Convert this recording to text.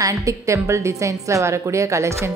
Antique temple டிசைன்ஸில் வரக்கூடிய collections.